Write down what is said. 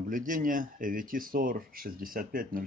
Наблюдения AVT SOAR 65.